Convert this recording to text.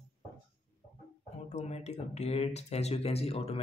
Automatic updates, as you can see, automatic.